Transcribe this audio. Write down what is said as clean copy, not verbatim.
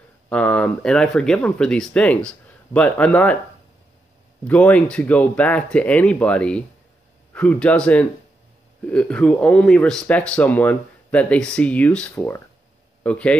And I forgive them for these things, but I'm not going to go back to anybody who only respects someone that they see use for. Okay?